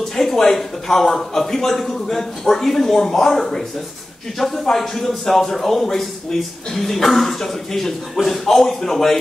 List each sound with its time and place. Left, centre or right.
0.1 s a man's voice: centre
4.7 s a man's voice: centre